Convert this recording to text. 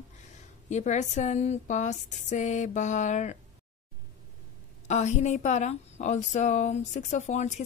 ये person past से बाहर आ ही नहीं पा रहा। Also six of wands की।